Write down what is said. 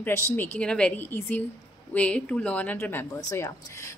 Impression making in a very easy way to learn and remember. So yeah.